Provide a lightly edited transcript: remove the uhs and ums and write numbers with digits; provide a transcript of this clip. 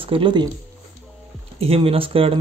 කරලා තියෙනවා. එහෙම වෙනස් කරාට.